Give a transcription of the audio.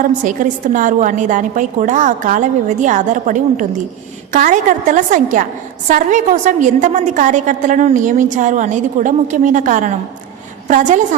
సేకరిస్తున్నారు అనే దానిపై కూడా ఆ కాల వ్యవధి ఆధారపడి ఉంటుంది. కార్యకర్తల సంఖ్య. సర్వే కోసం ఎంతమంది కార్యకర్తలను నియమించారు అనేది కూడా ముఖ్యమైన కారణం. ప్రజల.